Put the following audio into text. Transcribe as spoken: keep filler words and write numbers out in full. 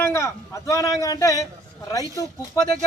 అధ్వానంగా అంటే రైతు కుప్ప దగ్గర.